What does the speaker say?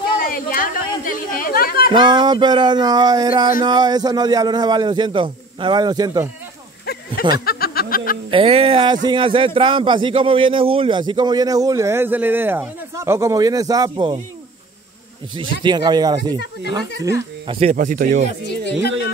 La del diablo, inteligencia. No, pero no, era, no, eso no, diablo, no se vale, lo siento. No se vale, lo siento. Sin hacer trampa, así como viene Julio, así como viene Julio, esa es la idea. O como viene Sapo. Y Chistín acaba de llegar así. ¿Ah? ¿Sí? Así despacito llegó. ¿Sí?